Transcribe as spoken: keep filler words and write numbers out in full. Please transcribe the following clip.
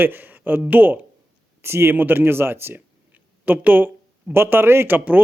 До цієї модернізації. Тобто батарейка просто.